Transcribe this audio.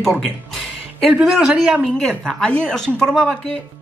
¿Por qué? El primero sería Mingueza. Ayer os informaba que